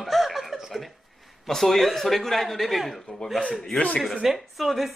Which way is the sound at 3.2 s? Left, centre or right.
Left.